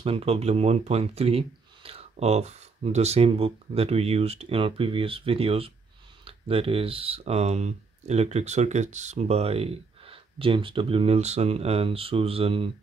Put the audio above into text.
Problem 1.3 of the same book that we used in our previous videos, that is Electric Circuits by James W. Nilson and Susan